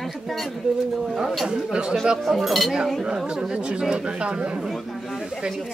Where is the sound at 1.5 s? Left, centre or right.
Right.